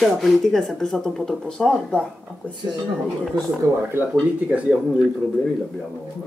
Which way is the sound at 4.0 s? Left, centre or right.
Right.